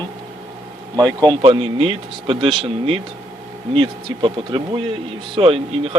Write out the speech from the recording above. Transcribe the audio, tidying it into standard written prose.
My company need, expedition need, need типа потребує, і все. І нехай.